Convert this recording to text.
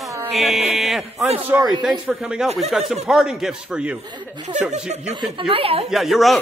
I'm sorry. Thanks for coming out. We've got some parting gifts for you. So you can. Yeah, you're out.